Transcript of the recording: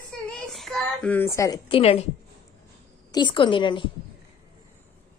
సరే తినండి, తీసుకొని తినండి.